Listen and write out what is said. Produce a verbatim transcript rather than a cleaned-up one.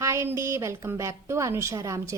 Hi అండి, welcome back to Anusha Ram.